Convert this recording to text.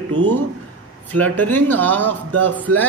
To fluttering of the flag.